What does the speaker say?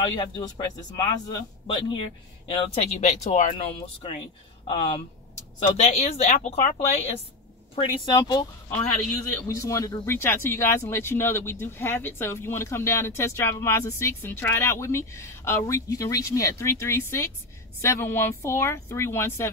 All you have to do is press this Mazda button here, and it'll take you back to our normal screen. So that is the Apple CarPlay. It's pretty simple on how to use it. We just wanted to reach out to you guys and let you know that we do have it. So if you want to come down and test drive a Mazda 6 and try it out with me, you can reach me at 336-714-3178.